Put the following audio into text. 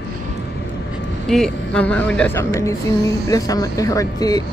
Di mama udah sampai di sini, udah sama Teh Oci.